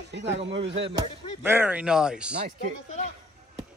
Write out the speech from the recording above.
He's not gonna move his head much. Very nice. Nice kick.